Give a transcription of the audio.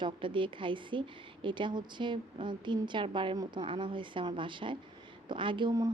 টকটা দিয়ে খাইছি। এটা হচ্ছে 3-4 বারের মতো আনা হয়েছে আমার বাসায়। তো আগেও মনে